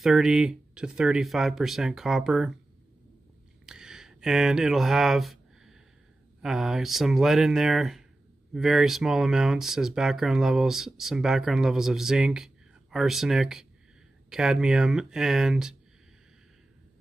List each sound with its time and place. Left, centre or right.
0.0 s speech: centre
3.6 s a sound: centre
6.4 s speech: centre